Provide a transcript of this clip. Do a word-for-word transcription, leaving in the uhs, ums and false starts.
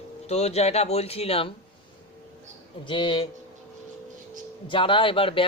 তো যেটা বলছিলাম যে যারা এবার।